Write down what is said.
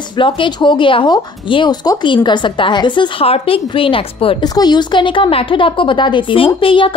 Blockage हो गया हो, ये उसको क्लीन कर सकता है। This is Harpic drain expert. इसको यूज करने का मेथड आपको बता देती हूँ। सिंक पे या